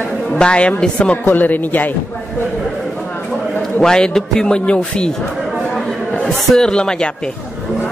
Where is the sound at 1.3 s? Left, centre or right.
Left.